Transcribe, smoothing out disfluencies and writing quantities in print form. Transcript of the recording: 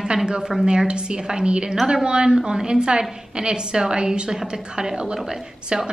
I kind of go from there to see if I need another one on the inside, and if so, I usually have to cut it a little bit. So